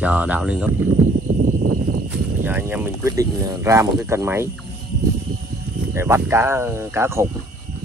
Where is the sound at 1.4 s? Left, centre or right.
Right.